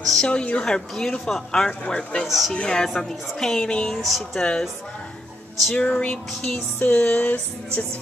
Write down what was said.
Show you her beautiful artwork that she has on these paintings. She does jewelry pieces, just